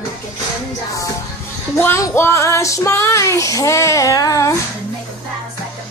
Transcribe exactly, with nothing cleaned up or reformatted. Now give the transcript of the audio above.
Won't wash my hair.